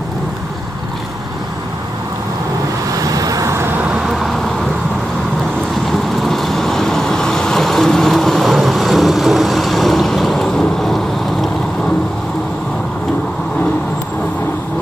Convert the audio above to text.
(no speech)